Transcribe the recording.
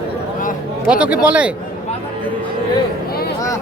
কত কি বলে?